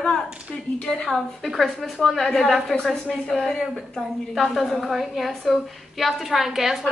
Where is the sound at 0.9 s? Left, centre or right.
Centre.